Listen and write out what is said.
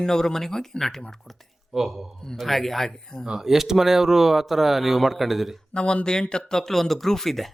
ಇನ್ನೊಬ್ರ ಮನೆಗೆ ಹೋಗಿ ನಾಟಿ ಮಾಡ್ಕೊಡ್ತೀವಿ. ಹಾಗೆ ಹಾಗೆ. ಎಷ್ಟು ಮನೆಯವರು ಆ ತರ ನೀವು ಮಾಡ್ಕೊಂಡಿದ್ದೀರಿ? ನಾವು ಒಂದು 8-10 ಮಕ್ಕಳು ಒಂದು ಗ್ರೂಪ್ ಇದೆ.